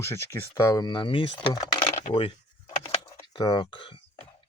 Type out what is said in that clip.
Ушечки ставимо на місто. Ой. Так.